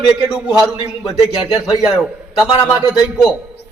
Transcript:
એકે ડૂબું હારું નહીં. હું બધે ઘેર ઘેર ફરી આવ્યો તમારા માટે થઈને કહો.